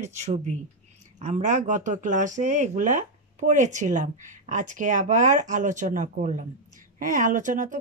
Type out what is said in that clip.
ছবি। আমরা গত ক্লাসে এগুলা পড়েছিলাম, আজকে আবার আলোচনা করলাম। হ্যাঁ, আলোচনা তো।